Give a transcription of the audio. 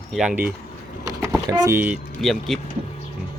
อย่างดี คันซีเหลี่ยมกิ๊บ